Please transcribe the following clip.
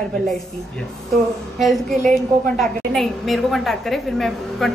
Herbal life की। तो health के लिए इनको कांटेक्ट करें, नहीं मेरे को कांटेक्ट करें, फिर मैं।